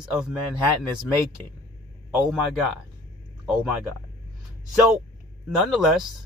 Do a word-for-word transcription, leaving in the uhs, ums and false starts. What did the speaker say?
Of Manhattan is making. Oh my God. Oh my God. So, nonetheless,